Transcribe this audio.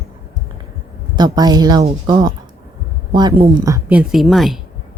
ต่อไปเราก็ วาดมุมเปลี่ยนสีใหม่